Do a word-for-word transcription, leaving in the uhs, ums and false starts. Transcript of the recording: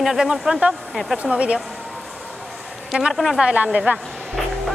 Nos vemos pronto en el próximo vídeo. Me marco unos Davelandes, va.